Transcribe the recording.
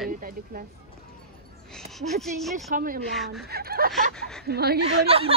Tak ada kelas. Bahasa English comment along. Mari Korea.